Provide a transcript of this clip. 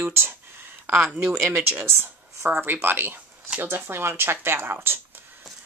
New images for everybody. So you'll definitely want to check that out.